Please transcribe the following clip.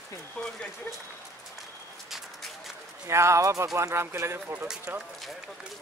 यहाँ आवा भगवान राम के लगे फोटो खिंचाओ।